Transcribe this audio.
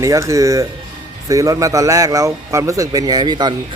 นี่ก็คือ ซื้อรถมาตอนแรกแล้วความรู้สึกเป็นไงพี่ตอน